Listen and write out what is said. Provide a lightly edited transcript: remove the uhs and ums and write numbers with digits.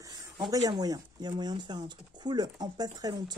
En vrai, il y a moyen. Il y a moyen de faire un truc cool en pas très longtemps.